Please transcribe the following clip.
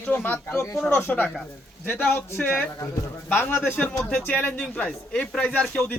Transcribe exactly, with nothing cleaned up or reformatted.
মাত্র পনেরোশো টাকা, যেটা হচ্ছে বাংলাদেশের মধ্যে চ্যালেঞ্জিং প্রাইস। এই প্রাইসে আর কেউ।